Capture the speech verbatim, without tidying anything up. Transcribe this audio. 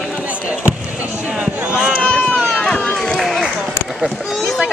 He's like.